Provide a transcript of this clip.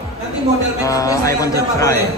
I want to try.